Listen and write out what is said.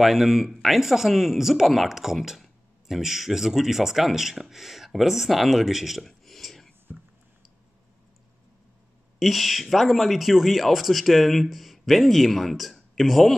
Bei einem einfachen Supermarkt kommt. Nämlich so gut wie fast gar nicht. Aber das ist eine andere Geschichte. Ich wage mal die Theorie aufzustellen, wenn jemand im Home